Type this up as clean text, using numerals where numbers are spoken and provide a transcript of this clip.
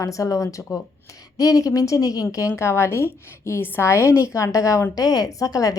మనసులో ఉంచుకో. దీనికి మించి నీకు ఇంకేం కావాలి? ఈ సాయే నీకు అండగా ఉంటే సకల.